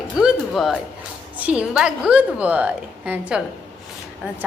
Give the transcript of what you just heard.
Good boy Simba, good boy. হ্যাঁ চলো।